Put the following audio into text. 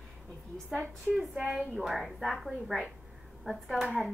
If you said Tuesday, you are exactly right. Let's go ahead and